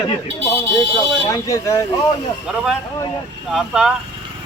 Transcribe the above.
बरोबर. आता.